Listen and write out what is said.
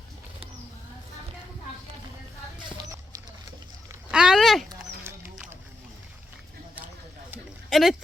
আরে। এটা।